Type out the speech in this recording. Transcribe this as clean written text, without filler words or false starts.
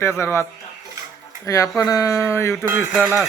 सर्वात. आपण यूट्यूब इंस्टाला.